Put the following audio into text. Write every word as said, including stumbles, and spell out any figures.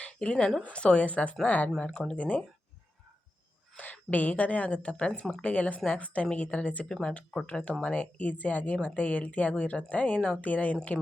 ಇಲ್ಲಿ ನಾನು soya ಸಾಸನ್ನ add ಮಾಡ್ಕೊಂಡಿದ್ದೀನಿ. ಬೇಗನೆ ಆಗುತ್ತೆ ಫ್ರೆಂಡ್ಸ್. ಮಕ್ಕಳಿಗೆಲ್ಲ ಸ್ನ್ಯಾಕ್ಸ್ ಟೈಮಿಗೆ ಈ ಥರ ರೆಸಿಪಿ ಮಾಡಿಕೊಟ್ರೆ ತುಂಬಾ ಈಸಿಯಾಗಿ ಮತ್ತು ಹೆಲ್ತಿಯಾಗೂ ಇರುತ್ತೆ. ಏನು ನಾವು ತೀರಾ ಏನು ಕೆಮಿ.